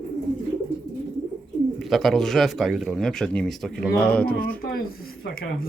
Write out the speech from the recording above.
To taka rozgrzewka jutro, nie? Przed nimi 100 km. No, to jest taka.